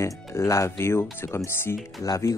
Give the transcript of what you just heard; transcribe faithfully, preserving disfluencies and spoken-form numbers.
Lavi yo, se kòmsi lavi.